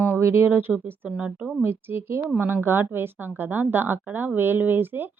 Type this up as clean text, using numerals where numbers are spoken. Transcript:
వీడియోలో చూపిస్తున్నట్టు మిర్చికి మనం ఘాటు వేస్తాం కదా, అక్కడ వేలు వేసి.